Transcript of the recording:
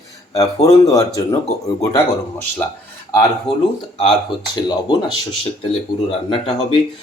ফোড়ন দেওয়ার জন্য গোটা গরম মশলা আর হলুদ আর হচ্ছে লবণ আর সর্ষের তেলে পুরো রান্নাটা হবে।